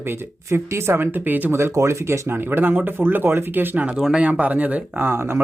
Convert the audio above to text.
Page 57th page മുതൽ ക്വാളിഫിക്കേഷനാണ്. ഇവിടെ നിന്ന് അങ്ങോട്ട് ഫുള്ള് ക്വാളിഫിക്കേഷനാണ്. അതുകൊണ്ടാണ് ഞാൻ പറഞ്ഞത് നമ്മൾ.